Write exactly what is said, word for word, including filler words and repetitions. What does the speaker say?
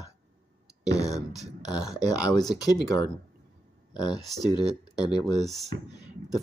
And uh, I was a kindergarten uh, student, and it was the